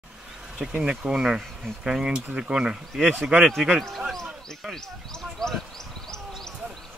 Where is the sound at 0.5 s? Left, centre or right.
Centre.